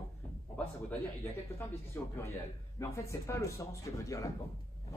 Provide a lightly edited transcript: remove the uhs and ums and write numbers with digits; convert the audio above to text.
En bas, ça voudrait dire il y a quelque temps, puisque c'est au pluriel. Mais en fait, ce n'est pas le sens que veut dire Lacan.